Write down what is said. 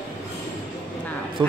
Now.